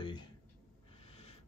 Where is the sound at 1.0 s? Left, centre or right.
Centre.